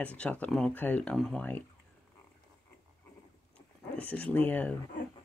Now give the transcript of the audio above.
Has a chocolate merle coat on white. This is Leo.